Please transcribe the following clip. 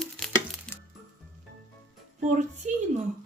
Порційно.